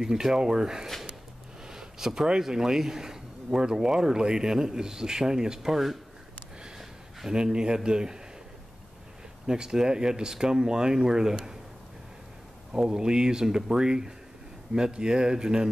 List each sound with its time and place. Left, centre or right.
0.0 s speech: centre
6.8 s a sound: centre
7.3 s speech: right
9.5 s speech: centre
12.7 s speech: centre